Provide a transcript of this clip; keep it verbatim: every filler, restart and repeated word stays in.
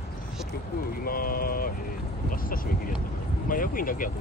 結局今、えー、明日締め切りやった。まあ、役員だけやと。